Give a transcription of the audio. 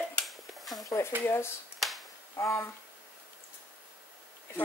I'm gonna play it for you guys. If